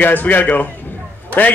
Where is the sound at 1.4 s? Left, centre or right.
Left.